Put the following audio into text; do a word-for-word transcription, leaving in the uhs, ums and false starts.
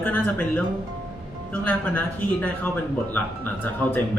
ก็น่าจะเป็นเรื่อง เรื่องแรกปะนะที่ได้เข้าเป็นบทหลักหลังจากเข้า G M.